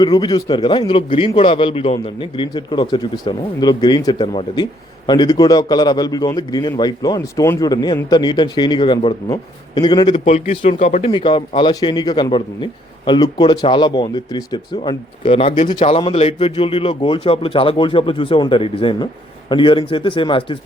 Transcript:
Ruby చూస్తున్నారు కదా, ఇందులో గ్రీన్ కూడా అవైలబుల్గా ఉందండి. గ్రీన్ సెట్ కూడా ఒకసారి చూపిస్తాను. ఇందులో గ్రీన్ సెట్ అనమాట ఇది. అండ్ ఇది కూడా కలర్ అవైలబుల్గా ఉంది green and white లో. అండ్ స్టోన్ చూడండి ఎంత నీట్ అండ్ షైనీగా కనబడుతుందో. ఎందుకంటే ఇది పొల్కీ స్టోన్ కాబట్టి మీకు అలా షైనీగా కనబడుతుంది. అండ్ లుక్ కూడా చాలా బాగుంది, 3 స్టెప్స్. అండ్ నాకు తెలిసి చాలా మంది లైట్ వెయిట్ జ్యువెలరీలో గోల్డ్ షాప్లో, చాలా గోల్డ్ షాప్లో చూసే ఉంటారు ఈ design. And ear rings అయితే సేమ్ యాస్టీస్.